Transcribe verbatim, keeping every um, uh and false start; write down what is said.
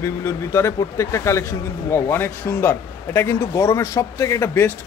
ব্লুর ভিতরে প্রত্যেকটা কালেকশন কিন্তু ওয়াও, অনেক সুন্দর। এটা কিন্তু গরমের সব থেকে একটা বেস্ট।